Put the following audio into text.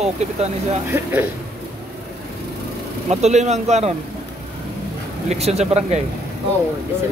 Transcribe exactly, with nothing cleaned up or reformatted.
Okay bitaw ni siya. Matuloy man ko aron. Eleksyon sa barangay. Oo.